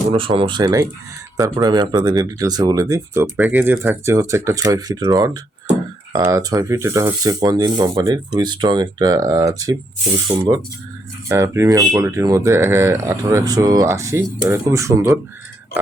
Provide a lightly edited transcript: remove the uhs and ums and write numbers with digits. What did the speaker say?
কোনো সমস্যাই নাই। তারপরে আমি আপনাদেরকে ডিটেলসে বলে দিই। তো প্যাকেজে থাকছে হচ্ছে একটা 6 fit rod, 6 fit. এটা হচ্ছে কনজিন কোম্পানির, খুবই স্ট্রং একটা ছিপ, খুবই সুন্দর, প্রিমিয়াম কোয়ালিটির মধ্যে 18-180, মানে খুবই সুন্দর।